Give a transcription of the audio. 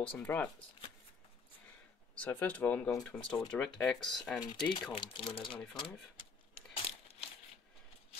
Some drivers. So first of all, I'm going to install DirectX and DCOM for Windows 95.